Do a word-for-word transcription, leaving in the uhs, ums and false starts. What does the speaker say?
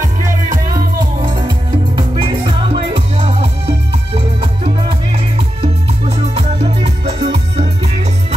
Quiero y le amo.